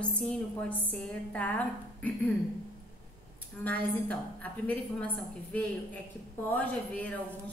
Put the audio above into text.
Pode ser, tá? Mas então, a primeira informação que veio é que pode haver alguns